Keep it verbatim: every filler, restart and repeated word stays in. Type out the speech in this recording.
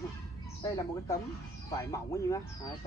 Đây là một cái tấm vải mỏng như nhá. Đấy.